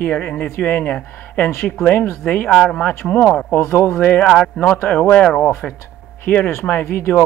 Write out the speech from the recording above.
Here in Lithuania, and she claims they are much more, although they are not aware of it. Here is my video.